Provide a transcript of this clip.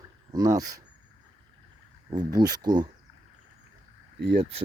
У нас в Буску є.